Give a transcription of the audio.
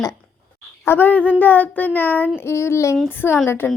അപ്പോൾ ഇതിന്റെ അകത്ത് ഞാൻ ഈ ലെൻസ് കണ്ടിട്ടുണ്ട്.